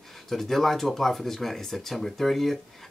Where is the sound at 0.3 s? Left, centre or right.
Centre.